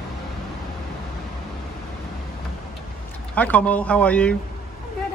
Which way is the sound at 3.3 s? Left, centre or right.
Centre.